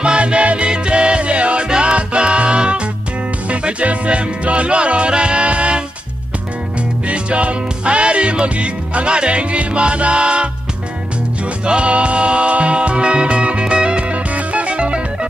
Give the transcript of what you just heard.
Mane nitede odaka, weche sem to luorore. Dichol aheri mogik ang'ade ngimana chutho.